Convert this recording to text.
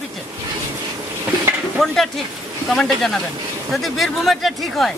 পিঠে। কোনটা ঠিক কমেন্টে জানাবেন। যদি বীরভূমেরটা ঠিক হয়।